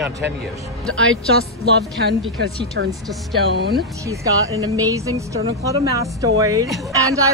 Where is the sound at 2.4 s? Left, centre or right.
Right.